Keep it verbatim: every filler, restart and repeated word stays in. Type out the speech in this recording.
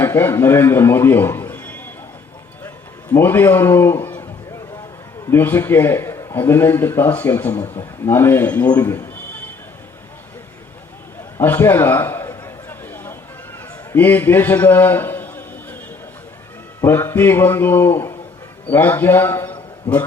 ನಾಯಕ ನರೇಂದ್ರ ಮೋದಿ ಅವರು. ಮೋದಿ ಅವರು ದಿವಸಕ್ಕೆ ಹದಿನೆಂಟು ತಾಸು ಕೆಲಸ ಮಾಡ್ತಾರೆ, ನಾನೇ ನೋಡಿದೆ. ಅಷ್ಟೇ ಅಲ್ಲ, ಈ ದೇಶದ ಪ್ರತಿ ಒಂದು ರಾಜ್ಯ.